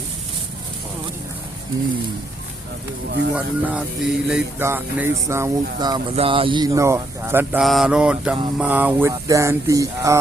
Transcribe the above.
Abhivādanasīlissa niccaṃ vuḍḍhāpacāyino, cattāro dhammā vaḍḍhanti.